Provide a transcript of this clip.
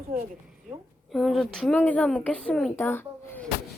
저 먼저 두 명이서 한번 깼습니다.